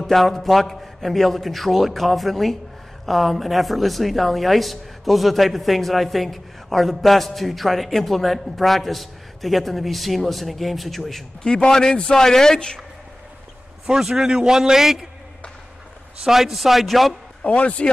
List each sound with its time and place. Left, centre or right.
0.0 s speech: centre
11.4 s a man's voice: centre
13.8 s a man's voice: centre
16.3 s speech: centre
17.4 s speech: left